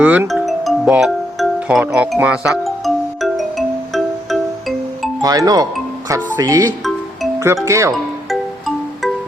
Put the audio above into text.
้นเบาะถอดออกมาซัก ภายนอกขัดสี เคลือบแก้ว